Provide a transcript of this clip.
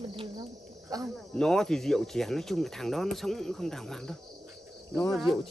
Bình thường không? Nó thì rượu chè, nói chung là thằng đó nó sống cũng không đàng hoàng đâu. Nó rượu.